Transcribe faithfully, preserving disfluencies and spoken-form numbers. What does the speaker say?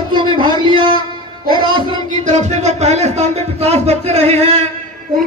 बच्चों ने भाग लिया और आश्रम की तरफ से जो पहले स्थान पे पचास बच्चे रहे हैं। उन।